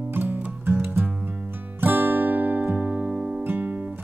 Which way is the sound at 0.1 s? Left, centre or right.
Right.